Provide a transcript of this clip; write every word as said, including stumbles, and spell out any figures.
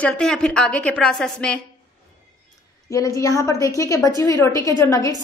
चलते हैं फिर आगे के प्रोसेस में। ये लीजिए, यहाँ पर देखिए कि बची हुई रोटी के जो नगेट्स।